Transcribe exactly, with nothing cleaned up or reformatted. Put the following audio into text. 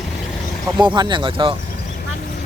ผักโบพันธุ์อย่างก็เจ้า พัน